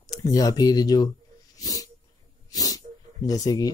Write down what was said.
या फिर जो जैसे कि।